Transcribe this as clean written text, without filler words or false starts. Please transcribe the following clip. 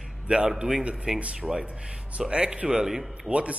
They are doing the things right. So actually, what is